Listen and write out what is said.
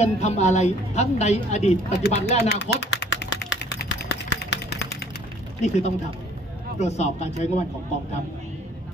ทำอะไรทั้งในอดีตปัจจุบันและอนาคต นี่คือต้องทำ ตรวจสอบการใช้งบประมาณของกองทัพ